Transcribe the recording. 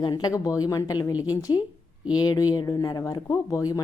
గంటలకు భోగి మంటలు వెలిగించి 7, 7:30 వరకు భోగి.